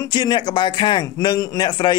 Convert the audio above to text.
ជាអ្នកក្បែរខាង និងអ្នកស្រី។